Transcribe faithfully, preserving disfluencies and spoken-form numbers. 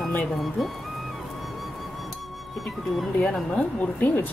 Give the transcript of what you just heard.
நம்ம இதை வந்து குட்டி குட்டி உருண்டையாக நம்ம உருட்டி வச்சு.